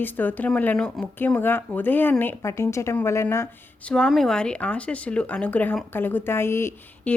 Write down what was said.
ఈ స్తోత్రములను ముఖ్యముగా ఉదయాన్నే పఠించటం వలన స్వామివారి ఆశీస్సులు, అనుగ్రహం కలుగుతాయి. ఈ